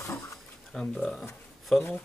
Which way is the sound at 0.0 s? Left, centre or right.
Left.